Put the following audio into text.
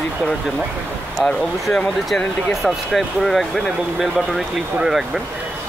Visit করার জন্য। আর অবশ্যই আমাদের চ্যানেলটিকে সাবস্ক্রাইব করে রাখবেন এবং বেল বাটনে ক্লিক করে রাখবেন।